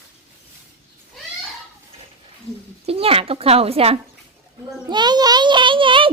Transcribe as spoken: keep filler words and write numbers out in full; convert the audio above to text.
จะหยากกับเขาใช่ แย่แย่แย่แย่.